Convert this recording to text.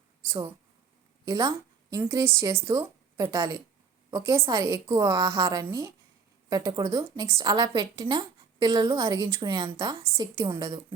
So ఇలా increase చేస్తూ పెట్టాలి. ఒకేసారి ఎక్కువ ఆహారాన్ని పెట్టకూడదు. నెక్స్ట్ అలా పెట్టిన పిల్లలు అరిగించుకునేంత శక్తి ఉండదు.